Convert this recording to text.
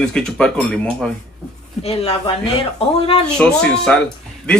Tienes que chupar con limón, Fabi. El habanero. Oh, era limón. Sos sin sal.